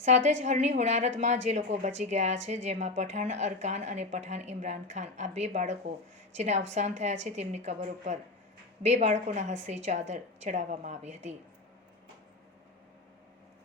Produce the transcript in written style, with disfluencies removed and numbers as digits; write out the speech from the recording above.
સાથે જ હરણી હોનારતમાં જે લોકો બચી ગયા છે, જેમાં પઠાણ અરકાન અને પઠાણ ઇમરાન ખાન, આ બે બાળકો જેના અવસાન થયા છે, તેમની કબર ઉપર બે બાળકોના હસ્તે ચાદર ચડાવવામાં આવી હતી.